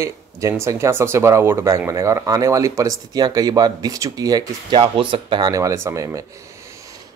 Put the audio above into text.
जनसंख्या सबसे बड़ा वोट बैंक बनेगा और आने वाली परिस्थितियां कई बार दिख चुकी है कि क्या हो सकता है आने वाले समय में।